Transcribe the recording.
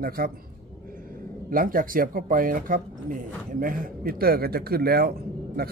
นะครับ หลังจากเสียบเข้าไปนะครับ นี่เห็นไหมฮะมิเตอร์ก็จะขึ้นแล้วนะ